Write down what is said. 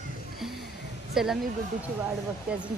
चला, मी गुड्डूची वाट बघते अजून.